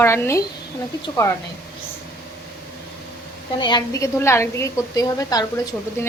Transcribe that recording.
করার নেই, মানে কিচ্ছু করার নেই। কেন একদিকে ধরলে আরেকদিকে করতেই হবে। তারপরে ছোটো দিনে।